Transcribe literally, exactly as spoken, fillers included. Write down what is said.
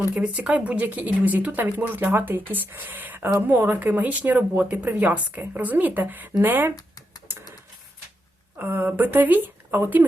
Відсікай будь-які ілюзії. Тут навіть можуть лягати якісь е, мороки, магічні роботи, прив'язки. Розумієте? Не е, битові, а от.